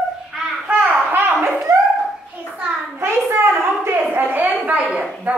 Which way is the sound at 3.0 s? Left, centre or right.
Right.